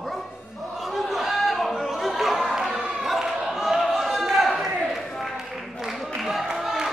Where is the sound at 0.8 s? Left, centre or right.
Centre.